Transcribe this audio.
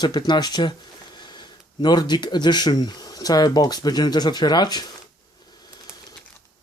15 Nordic Edition. Cały box będziemy też otwierać.